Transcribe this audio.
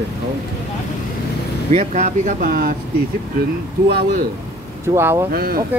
เขา We have car pick up 40ถึง 2 hour. 2 hour. เออ Okay.